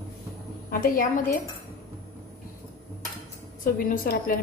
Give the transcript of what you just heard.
आता यामध्ये चवीनुसार आपल्याला.